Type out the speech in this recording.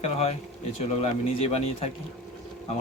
হয়। এই চুলাগুলো আমি নিজেই বানিয়ে থাকি।